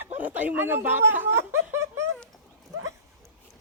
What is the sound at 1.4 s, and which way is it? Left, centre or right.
Laughter, right.